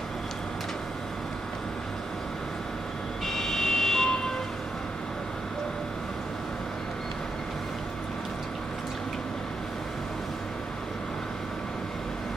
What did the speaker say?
(no speech)